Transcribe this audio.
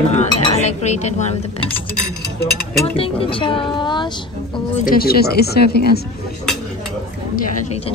They are like rated one of the best. Oh, thank you, Josh. Oh, Josh just is serving us. They are rated.